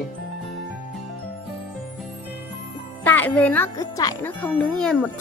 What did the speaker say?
Tại vì nó cứ chạy, nó không đứng yên một.